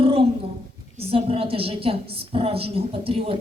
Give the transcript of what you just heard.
Соромно забрати життя справжнього патріота.